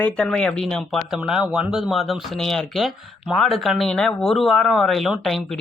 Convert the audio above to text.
சினைத்தன்மை அப்படின்னு நம்ம பார்த்தோம்னா 9 மாதம் சினையாக இருக்குது. மாடு கண்ணுனா ஒரு வாரம் வரையிலும் டைம் பிடிக்கும்.